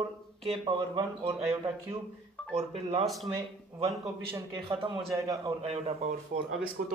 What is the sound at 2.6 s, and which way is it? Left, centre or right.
Speech, right.